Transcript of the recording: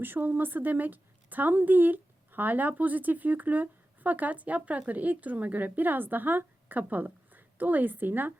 Olması demek. Tam değil, hala pozitif yüklü fakat yaprakları ilk duruma göre biraz daha kapalı. Dolayısıyla